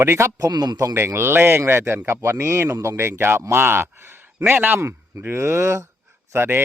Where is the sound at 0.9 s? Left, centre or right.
Right.